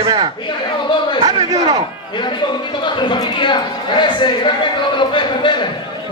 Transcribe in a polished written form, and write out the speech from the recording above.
Vea. ¡Arre duro! El amigo Kikito Castro y familia, ese gran evento no te lo puedes perder.